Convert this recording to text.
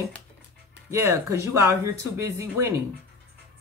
Yeah, because you out here too busy winning.